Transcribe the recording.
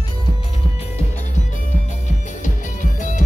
(no speech)